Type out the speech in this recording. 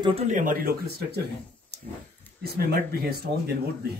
Totally हमारी local structure है, इसमें मड भी है, स्टोन भी है, वुड भी है।